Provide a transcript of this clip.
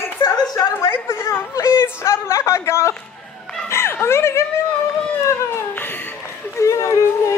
Tell the shut away for you. Please, shut let her go. Amina, give me one. See you later.